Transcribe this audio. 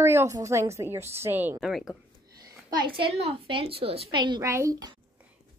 Very awful things that you're saying. Alright, go. But I said no offense, so it's fine, right?